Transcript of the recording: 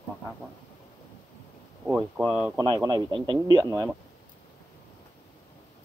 Ác quá. Ôi, con này bị đánh điện rồi em ạ.